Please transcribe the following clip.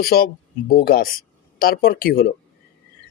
সব বোগাস। তারপর কি হলো?